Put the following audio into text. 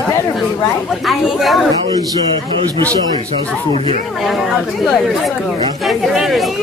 Better be, right? How is Maselli's? How's the food here? Oh, it's good. It's good.